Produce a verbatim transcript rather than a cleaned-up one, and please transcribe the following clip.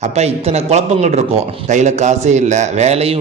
அப்போ இத்தனை குழப்பங்கள் இருக்கும். கையில் காசே இல்லை, வேலையும்.